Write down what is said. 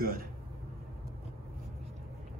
Good.